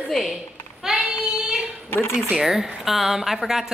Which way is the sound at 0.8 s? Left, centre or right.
Centre.